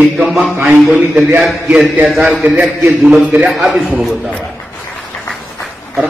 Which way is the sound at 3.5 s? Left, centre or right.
Centre.